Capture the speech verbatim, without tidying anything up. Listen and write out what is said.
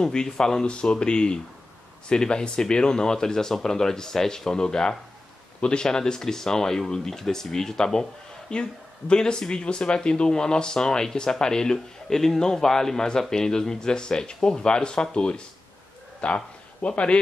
Um vídeo falando sobre se ele vai receber ou não a atualização para Android sete, que é o Nougat. Vou deixar na descrição aí o link desse vídeo, tá bom? E vendo esse vídeo você vai tendo uma noção aí que esse aparelho ele não vale mais a pena em dois mil e dezessete, por vários fatores, tá? O aparelho